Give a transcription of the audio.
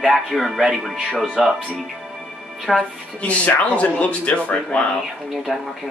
Back here and ready when it shows up, Zeke. Trust me. He sounds and looks different. Wow. When you're done working.